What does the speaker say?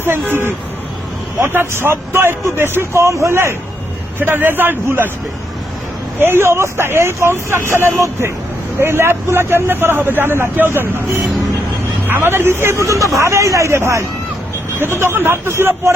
Sensitive, অর্থাৎ শব্দ একটু বেশি কম হলে সেটা রেজাল্ট ভুল আসবে। এই অবস্থা, এই কনস্ট্রাকশনের মধ্যে এই ল্যাবগুলা কেমনে করা হবে জানে না, কেউ জানে না। আমাদের ভিসি এই পর্যন্ত ভাবেই নাই রে ভাই। সে তো তখন ভাবতেছিল পরে।